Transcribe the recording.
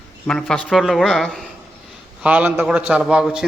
మనకు ఫస్ట్ ఫ్లోర్లో కూడా హాల్ అంతా కూడా చాలా బాగా వచ్చింది.